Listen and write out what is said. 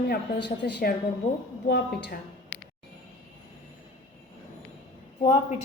আমি আপনাদের সাথে শেয়ার করব পোয়া পিঠা। পোয়া পিঠা।